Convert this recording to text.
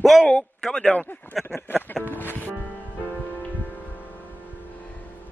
Whoa, coming down.